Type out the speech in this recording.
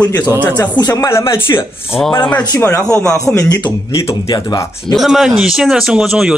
就说在互相卖来卖去，卖来卖去嘛，然后嘛，后面你懂你懂的，对吧？那么你现在生活中有？